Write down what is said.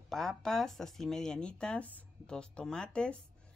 Papas así medianitas, 2 tomates.